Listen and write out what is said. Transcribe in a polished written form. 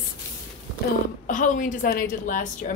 A Halloween design I did last year.